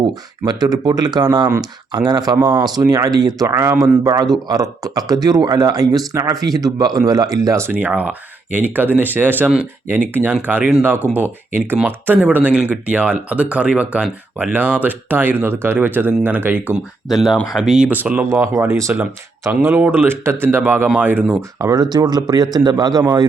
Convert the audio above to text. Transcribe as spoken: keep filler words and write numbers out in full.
മറ്റൊരു റിപ്പോർട്ടിൽ കാണാം, അങ്ങനെ ഫമാ സുനി അലി തുആമുൻ ബഅദു അഖ്ദിറു അലാ അൻ യുസ്നഅ ഫീഹി ദുബ്ബഉൻ വലാ ഇല്ലാ സുനിഅ. എനിക്കതിന് ശേഷം എനിക്ക് ഞാൻ കറി ഉണ്ടാക്കുമ്പോൾ എനിക്ക് മത്തൻ എവിടെ നിന്നെങ്കിലും കിട്ടിയാൽ അത് കറി വെക്കാൻ വല്ലാതെ ഇഷ്ടമായിരുന്നു. അത് കറി വെച്ചത് ഇങ്ങനെ കഴിക്കും. ഇതെല്ലാം ഹബീബ് സല്ലല്ലാഹു അലൈഹി വസല്ലം തങ്ങളോടുള്ള ഇഷ്ടത്തിന്റെ ഭാഗമായിരുന്നു, അവിടുത്തെയോടുള്ള പ്രിയത്തിന്റെ ഭാഗമായിരുന്നു.